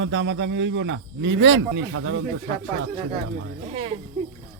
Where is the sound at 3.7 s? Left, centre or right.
Centre.